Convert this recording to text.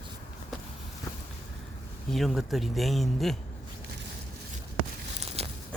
이런 것들이 냉인데.